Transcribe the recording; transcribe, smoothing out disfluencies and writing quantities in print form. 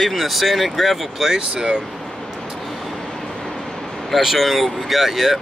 Leaving the sand and gravel place. Not showing what we got yet.